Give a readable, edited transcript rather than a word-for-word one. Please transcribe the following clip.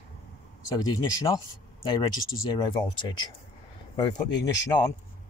So with the ignition off, they register zero voltage. When we put the ignition on,